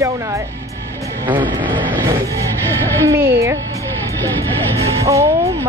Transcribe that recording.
Donut. Me. Oh my.